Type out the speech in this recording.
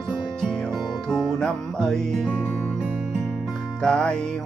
Rồi chiều thu năm ấy cái.